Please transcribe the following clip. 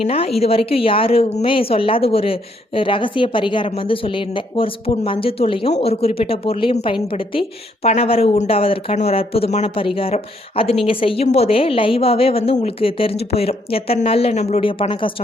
இது வரைக்கும் யாருமே சொல்லாத ஒரு ரகசிய பரிகாரம் வந்து சொல்லியிருந்தேன். ஒரு ஸ்பூன் மஞ்சத்தூளையும் ஒரு குறிப்பிட்ட பொருளையும் பயன்படுத்தி பணவரவு உண்டாவதற்கான ஒரு அற்புதமான பரிகாரம். அது நீங்கள் செய்யும் போதே லைவாகவே வந்து உங்களுக்கு தெரிஞ்சு போயிடும், எத்தனை நாளில் நம்மளுடைய பண கஷ்டம்.